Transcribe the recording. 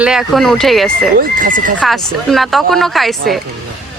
এখন উঠে গেছে। খাস না, তখনও খাইছে।